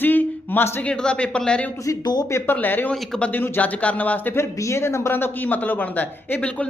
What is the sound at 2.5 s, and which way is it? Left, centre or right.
Speech, left.